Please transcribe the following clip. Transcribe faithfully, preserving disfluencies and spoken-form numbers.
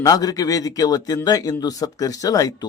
ನಾಗರಿಕ ವೇದಿಕೆ ವತಿಯಿಂದ ಇಂದು ಸತ್ಕರಿಸಲಾಯಿತು.